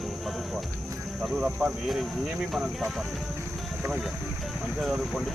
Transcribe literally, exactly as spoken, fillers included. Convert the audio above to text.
చదువుకోవాలి. చదువు తప్ప వేరే ఏమీ మనల్ని కాపాడలేదు. అర్థమైందా? మంచిగా చదువుకోండి.